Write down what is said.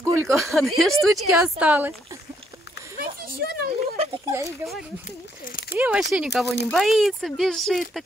Сколько? Две штучки осталось. Так я и говорю, что не И вообще никого не боится, бежит. Так.